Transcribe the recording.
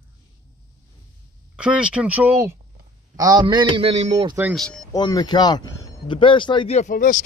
Cruise control, many, many more things on the car. The best idea for this